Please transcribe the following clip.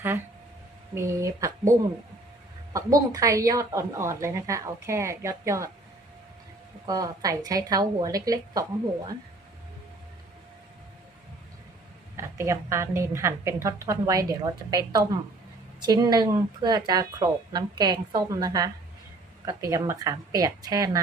คะ มีผักบุ้งไทยยอดอ่อนๆเลยนะคะ เอาแค่ยอดๆแล้วก็ใส่ไชเท้าหัวเล็กๆ2หัว เตรียมปลานิลหั่นเป็นท่อนๆไว้เดี๋ยวเราจะไปต้ม ชิ้นหนึ่งเพื่อจะโขลกน้ำแกงส้มนะคะ ก็เตรียมมะขามเปียกแช่น้ำ